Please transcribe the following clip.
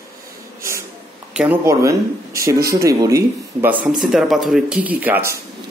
কেন পড়বেন সে বিষয়টাই বলি, বা শামসিতারা পাথরের কি কি কাজ।